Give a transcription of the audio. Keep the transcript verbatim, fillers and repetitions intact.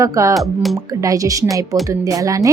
Digestion అయిపోతుంది. అలానే.